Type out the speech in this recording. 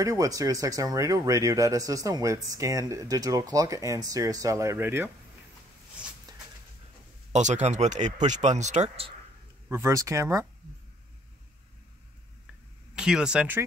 Radio with Sirius XM Radio, radio data system with scanned digital clock and Sirius satellite radio. Also comes with a push button start, reverse camera, keyless entry.